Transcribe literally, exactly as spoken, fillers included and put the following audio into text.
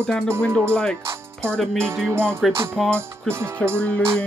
Down the window like, pardon me, do you want Grey Poupon? Christmas caroling.